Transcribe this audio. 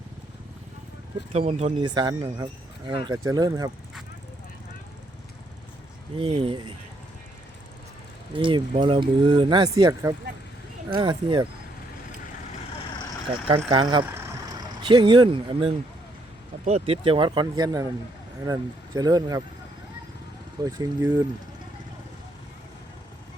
พุทธมณฑลอีสานนะครับอันนั้นก็เจริญครับ นี่บอระบือหน้าเสียกครับ หน้าเสียก กับกลางๆครับ เชียงยืนอันหนึง อำเภอติดจังหวัดขอนแก่นอันนั้นเจริญครับ อำเภอเชียงยืน